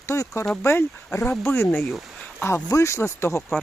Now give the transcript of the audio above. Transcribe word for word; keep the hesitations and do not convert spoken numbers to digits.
Той корабель рабинею, а вийшла з того.